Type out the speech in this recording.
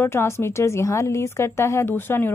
Transmitters यहाँ release करता है, दूसरा।